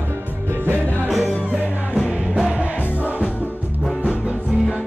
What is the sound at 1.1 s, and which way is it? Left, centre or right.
Music, centre.